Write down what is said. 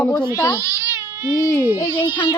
অবস্থা। কি? এই যে এইখানটা।